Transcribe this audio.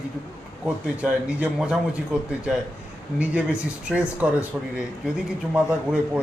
কিছু করতে চায়, নিজে মোছামুছি করতে চায়, নিজে বেশি স্ট্রেস করে শরীরে, যদি কিছু মাথা ঘুরে পড়ে।